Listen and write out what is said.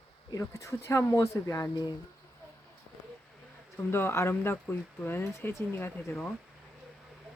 이렇게 초췌한 모습이 아닌 좀 더 아름답고 이쁜 세진이가 되도록.